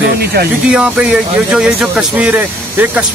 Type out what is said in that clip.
क्योंकि यहाँ पे ये जो कश्मीर है, ये कश्मीर।